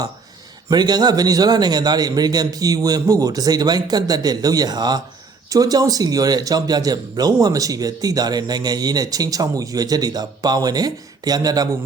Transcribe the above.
အမေရိကန်ကဗင်နီဇွဲလားနိုင်ငံသားတွေအမေရိကန်ပြည်ဝင်မှုကိုတစ်စိတ်တစ်ပိုင်းကန့်သတ်တဲ့လုပ်ရပ်ဟာကျိုးကြောင်းဆီလျော်တဲ့အကြောင်းပြချက်လုံးဝမရှိဘဲသိသာတဲ့နိုင်ငံရေးနဲ့ခြိမ်းခြောက်မှုရည်ရွယ်ချက်တွေသာပါဝင်တယ်။တရားမျှတမှု